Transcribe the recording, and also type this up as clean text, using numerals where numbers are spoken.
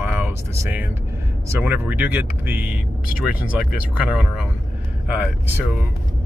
Clouds, the sand. So whenever we do get the situations like this, we're kind of on our own. So.